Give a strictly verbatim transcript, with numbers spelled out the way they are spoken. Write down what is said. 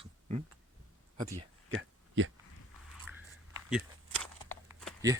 Hı? Hadi ye. Gel. Ye. Ye. Ye.